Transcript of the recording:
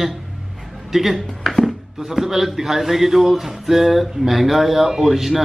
ठीक है, तो सबसे पहले दिखा देते हैं कि जो सबसे महंगा या ओरिजिनल।